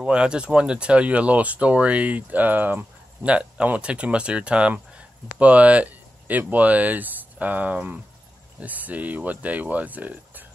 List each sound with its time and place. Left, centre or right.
0.0 s speech: centre